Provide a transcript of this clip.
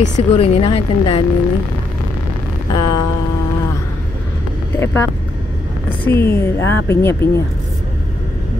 Siguro ini, nakaintindihan ini. Tepak si pinya, pinya.